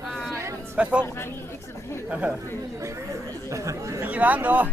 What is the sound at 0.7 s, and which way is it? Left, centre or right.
Speech, centre.